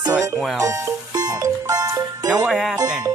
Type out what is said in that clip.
So, well, hold on. Now what happened?